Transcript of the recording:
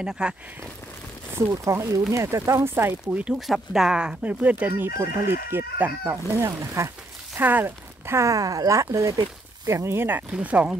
นะคะ สูตรของอิ๋วเนี่ยจะต้องใส่ปุ๋ยทุกสัปดาห์เพื่อนๆจะมีผลผลิตเก็บต่างต่อเนื่องนะคะ ถ้าละเลยไปอย่างนี้นะถึง2